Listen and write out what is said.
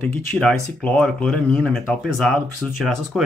Tem que tirar esse cloro, cloramina, metal pesado, preciso tirar essas coisas.